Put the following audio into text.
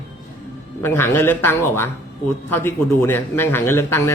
มันหาเงินเลือกตั้งเปล่าวะกูเท่าที่กูดูเนี่ยแม่งหาเงินเลือกตั้งแน่